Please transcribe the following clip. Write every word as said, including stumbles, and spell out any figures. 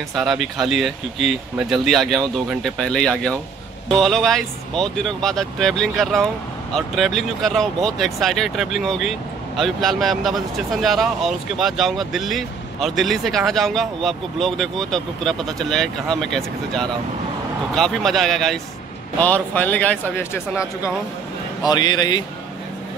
सारा भी खाली है क्योंकि मैं जल्दी आ गया हूँ, दो घंटे पहले ही आ गया हूँ। तो हेलो गाइस, बहुत दिनों के बाद आज ट्रैवलिंग कर रहा हूँ और ट्रैवलिंग जो कर रहा हूँ बहुत एक्साइटेड ट्रैवलिंग होगी। अभी फ़िलहाल मैं अहमदाबाद स्टेशन जा रहा हूँ और उसके बाद जाऊँगा दिल्ली, और दिल्ली से कहाँ जाऊँगा वो आपको ब्लॉग देखोगे तो आपको पूरा पता चल जाएगा कहाँ मैं कैसे कैसे जा रहा हूँ। तो काफ़ी मज़ा आएगा गाइस। और फाइनली गाइस अभी स्टेशन आ चुका हूँ और ये रही।